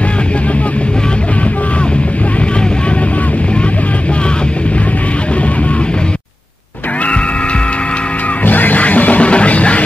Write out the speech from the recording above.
(no speech)